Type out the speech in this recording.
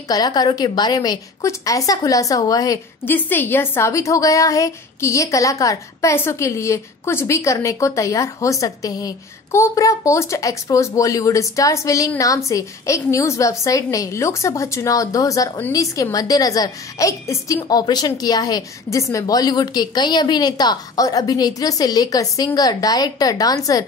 कलाकारों के बारे में कुछ ऐसा खुलासा हुआ है जिससे यह साबित हो गया है कि ये कलाकार पैसों के लिए कुछ भी करने को तैयार हो सकते हैं। Cobra Post expose Bollywood stars willing नाम से एक न्यूज वेबसाइट ने लोकसभा चुनाव 2019 के मद्देनजर एक स्टिंग ऑपरेशन किया है, जिसमें बॉलीवुड के कई अभिनेता और अभिनेत्रियों से लेकर singer, director, dancer.